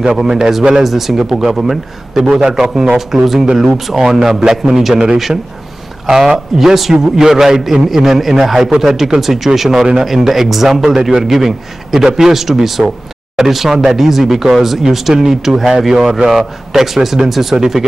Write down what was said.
Government as well as the Singapore government, they both are talking of closing the loops on black money generation. Yes, you're right. In a hypothetical situation or in the example that you are giving, it appears to be so. But it's not that easy because you still need to have your tax residency certificate.